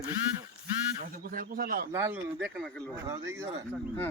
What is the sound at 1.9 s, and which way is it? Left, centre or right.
Speech, centre.